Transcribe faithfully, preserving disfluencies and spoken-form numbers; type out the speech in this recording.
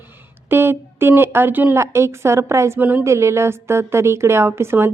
ते तिने अर्जुनला एक सरप्राईज म्हणून दिलेलं असतं. तर इकडे ऑफिसमध्ये.